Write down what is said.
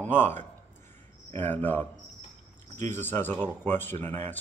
Life. And Jesus has a little question and answer.